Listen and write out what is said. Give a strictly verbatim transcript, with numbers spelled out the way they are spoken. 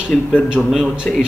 শিল্পের জন্যই হচ্ছে এই।